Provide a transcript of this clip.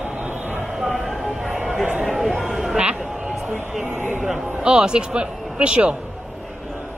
Ha? 6.8 kilogram. Oh, 6 point presyo.